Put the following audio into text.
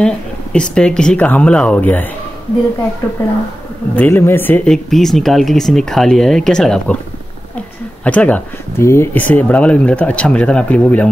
इस पे किसी का हमला हो गया है, दिल का एक टुकड़ा, दिल में से एक पीस निकाल के किसी ने खा लिया है। कैसा लगा आपको? अच्छा लगा। तो ये इससे बड़ा वाला भी मिला था, अच्छा मिला था, मैं आपके लिए वो भी लाऊंगा।